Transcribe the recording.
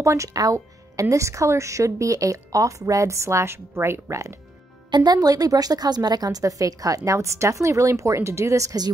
Bunch out, and this color should be a off red slash bright red. And then lightly brush the cosmetic onto the fake cut. Now it's definitely really important to do this because you